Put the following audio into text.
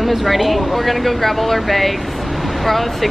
Is ready. We're gonna go grab all our bags. We're on the